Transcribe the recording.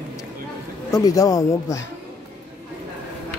No be that one I wan buy.